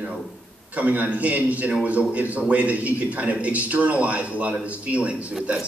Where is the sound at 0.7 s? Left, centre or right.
Right.